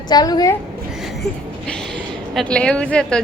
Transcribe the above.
ચાલુ છે, એટલે એવું છે તો.